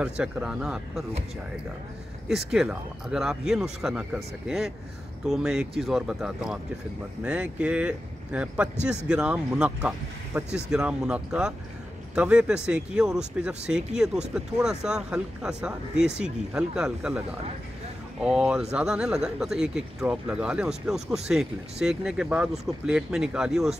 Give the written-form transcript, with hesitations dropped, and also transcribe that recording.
चक्कर आना आपका रुक जाएगा। इसके अलावा अगर आप ये नुस्खा ना कर सकें तो मैं एक चीज़ और बताता हूँ आपकी खिदमत में कि 25 ग्राम मुनक्का, 25 ग्राम मुनक्का तवे पे सेकिए और उस पर जब सेकिए तो उस पर थोड़ा सा हल्का सा देसी घी हल्का हल्का लगा लें और ज़्यादा नहीं लगाएं, बस एक एक ड्रॉप लगा लें उस पर, उसको सेक लें। सेकने के बाद उसको प्लेट में निकालिए और उस